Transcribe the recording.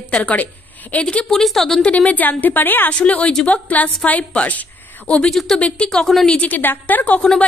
গ্রেপ্তার করে। এদিকে পুলিশ তদন্তে নেমে জানতে পারে আসলে ওই যুবক ক্লাস 5 পাস। অভিযুক্ত ব্যক্তি কখনো নিজেকে ডাক্তার, কখনো বা